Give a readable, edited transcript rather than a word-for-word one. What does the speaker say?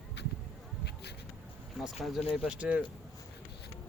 মাঝখানের জন্য এই পাশে।